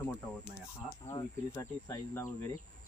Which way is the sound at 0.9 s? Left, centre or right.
Centre.